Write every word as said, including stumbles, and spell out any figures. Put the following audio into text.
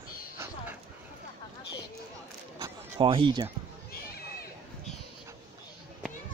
欢喜者。